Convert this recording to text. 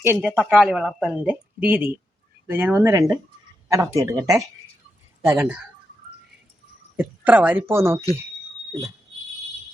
എന്റെ തക്കാളി വളർത്തലിന്റെ രീതി. ഇത് ഞാൻ ഒന്ന് രണ്ട് അടർത്തിയെടുക്കട്ടെ. ഇതാ കണ്ടോ, എത്ര വലിപ്പം നോക്കി. ഇതാ.